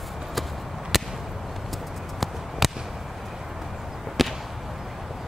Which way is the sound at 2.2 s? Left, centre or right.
Centre.